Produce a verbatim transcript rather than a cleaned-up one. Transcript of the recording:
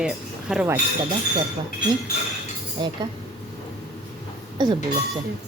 Хорватська, да, церква? Ні? А яка? Забулася.